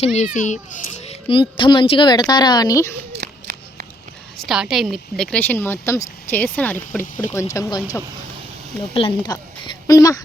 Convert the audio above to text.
చేసి ఇంత మంచిగా పెడతారా అని స్టార్ట్ అయింది డెకరేషన్ మొత్తం చేస్తున్నారు ఇప్పుడు ఇప్పుడు కొంచెం కొంచెం లోపలంతా. ఉండుమా.